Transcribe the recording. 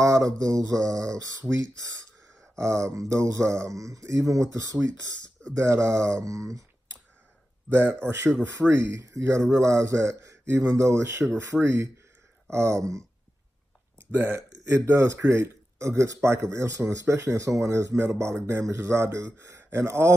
Of those sweets, even with the sweets that are sugar-free, you got to realize that even though it's sugar-free, that it does create a good spike of insulin, especially in someone as metabolic damage as I do. And